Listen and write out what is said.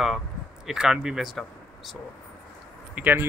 it can't be messed up. So you can